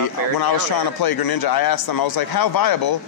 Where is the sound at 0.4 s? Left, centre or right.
Left.